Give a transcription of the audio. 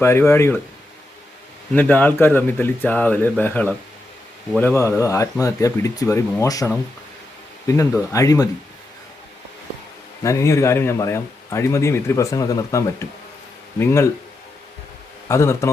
പരിപാടികൾ. എന്നിട്ട് ആൾക്കാർ തമ്മിൽ തല്ലി ചാവല്, ബഹളം, കൊലപാതകം, ആത്മഹത്യ, പിടിച്ചുപറി, മോഷണം, പിന്നെന്തോ അഴിമതി. ഞാൻ ഇനിയൊരു കാര്യം ഞാൻ പറയാം, അഴിമതിയും ഇത്തിരി പ്രശ്നങ്ങളൊക്കെ നിർത്താൻ പറ്റും. നിങ്ങൾ അത് നിർത്തണോ?